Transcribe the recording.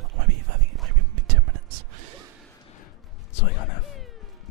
Maybe I think it maybe been 10 minutes. So I kind of.